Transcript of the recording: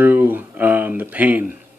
Through the pain.